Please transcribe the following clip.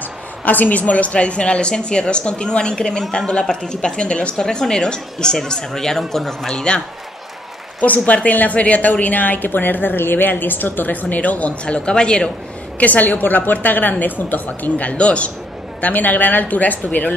Asimismo, los tradicionales encierros continúan incrementando la participación de los torrejoneros y se desarrollaron con normalidad. Por su parte, en la Feria Taurina hay que poner de relieve al diestro torrejonero Gonzalo Caballero, que salió por la puerta grande junto a Joaquín Galdós. También a gran altura estuvieron